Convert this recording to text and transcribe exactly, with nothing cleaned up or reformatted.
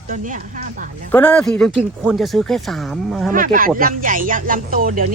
ตอนเนี้ยห้าบาทแล้ว ก็นั่นน่ะสิจริงๆควรจะซื้อแค่สามทำไม ห้าบาท แกกดล่ะ ลำใหญ่ยังลำโตเดี๋ยว